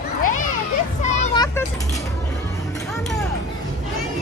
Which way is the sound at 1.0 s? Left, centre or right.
Centre.